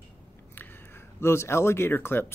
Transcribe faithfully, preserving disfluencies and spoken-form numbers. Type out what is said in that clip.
Those alligator clips